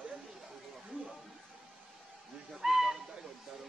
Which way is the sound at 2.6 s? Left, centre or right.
Centre.